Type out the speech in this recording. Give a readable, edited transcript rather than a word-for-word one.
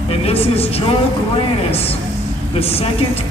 And this is Joel Grannis, the second